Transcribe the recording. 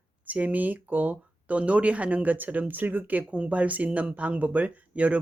재미있고 또 놀이하는 것처럼 즐겁게 공부할 수 있는 방법을 여러.